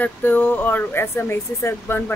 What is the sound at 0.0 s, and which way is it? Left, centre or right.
Speech, left.